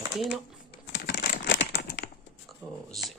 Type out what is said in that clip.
Così.